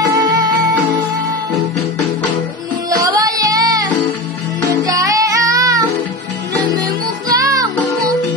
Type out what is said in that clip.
မုၢ်လၢ်ဘၣ်ယဲ နတၢ်အဲၣ်အါ နမ့ၢ်မူဃါမူ